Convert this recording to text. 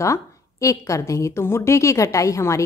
का 1 कर देंगे। तो मुड्ढे की घटाई हमारी।